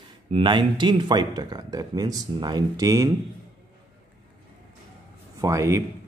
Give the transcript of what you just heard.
19 5 টাকা, that means 19 5।